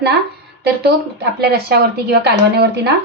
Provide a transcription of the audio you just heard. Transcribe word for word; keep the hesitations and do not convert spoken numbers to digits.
ना तर तो आपल्या रश्श्यावरती किंवा कालवण्यावरती ना.